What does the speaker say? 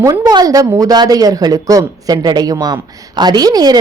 முன்வாழ்ந்த மூதாதையர்களுக்கும் சென்றடையுமாம். அதே நேரத்தில்.